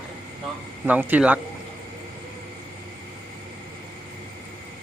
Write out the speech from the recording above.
น้องที่รัก